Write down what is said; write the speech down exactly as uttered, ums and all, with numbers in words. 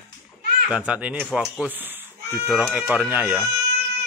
Dan saat ini fokus didorong ekornya ya.